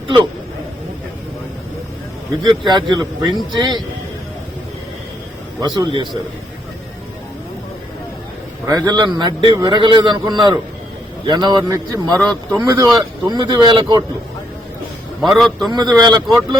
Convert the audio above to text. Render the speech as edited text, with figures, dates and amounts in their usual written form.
విద్యుత్ ఛార్జీలు పెంచి వసూలు చేశారు. ప్రజల నడ్డి విరగలేదనుకున్నారు. జనవరి నుంచి మరో 9,000 కోట్లు, మరో 9,000 కోట్లు.